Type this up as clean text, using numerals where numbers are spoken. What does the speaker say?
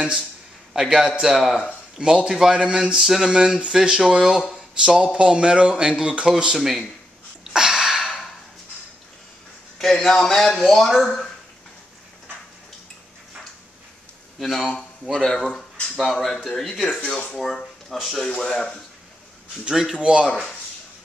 I got multivitamins, cinnamon, fish oil, saw palmetto, and glucosamine. Okay, now I'm adding water. You know, whatever, about right there. You get a feel for it. I'll show you what happens. Drink your water.